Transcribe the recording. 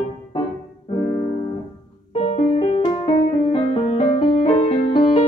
(no speech)